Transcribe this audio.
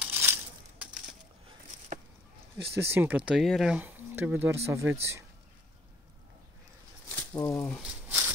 Este simplă tăierea, trebuie doar să aveți